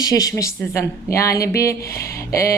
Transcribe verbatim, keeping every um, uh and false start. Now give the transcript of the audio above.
Şişmiş sizin. Yani bir e,